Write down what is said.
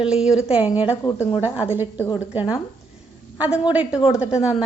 ഈ ഒരു തേങ്ങയുടെ കൂട്ടും കൂടെ അതിലിട്ട് കൊടുക്കണം. അതും കൂടെ ഇട്ട് കൊടുത്തിട്ട് നന്നായി.